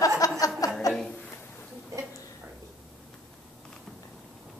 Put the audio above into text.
Ernie.